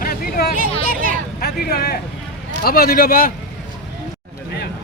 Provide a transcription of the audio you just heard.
பாப்பா தூக்கிட்டு வாப்பா.